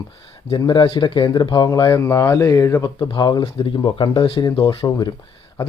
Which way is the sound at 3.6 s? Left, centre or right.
Left.